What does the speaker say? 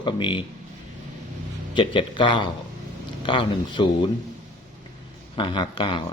ก็มี 779 910 559